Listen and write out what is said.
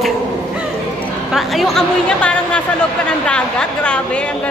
Yung amoy niya parang nasa loob ka ng dagat. Grabe, ang